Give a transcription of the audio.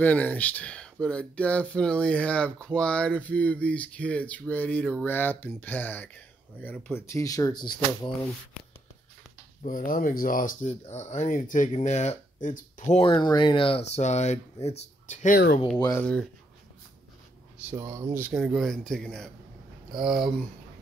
Finished, but I definitely have quite a few of these kits ready to wrap and pack. I got to put t-shirts and stuff on them, but I'm exhausted. I need to take a nap. It's pouring rain outside. It's terrible weather. So I'm just going to go ahead and take a nap.